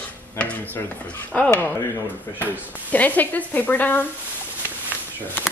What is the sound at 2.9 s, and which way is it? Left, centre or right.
Speech, left.